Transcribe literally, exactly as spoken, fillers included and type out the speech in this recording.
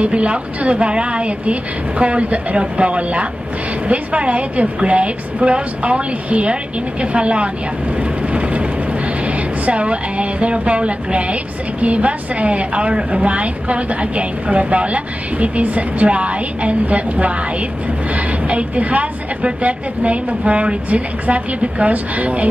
They belong to the variety called Robola. This variety of grapes grows only here in Kefalonia. So uh, the Robola grapes give us uh, our wine called again Robola. It is dry and white. It has a protected name of origin exactly because it